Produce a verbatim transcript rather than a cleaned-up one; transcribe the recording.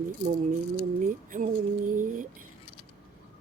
มุมนี้มุมนี้มุมนี้